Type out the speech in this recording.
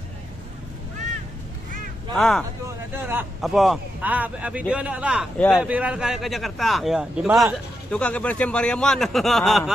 Ah. Apo? Ah, video nak lah. Ya. Viral ka Jakarta. Ya, di ma? Tukang kebersihan Pariaman.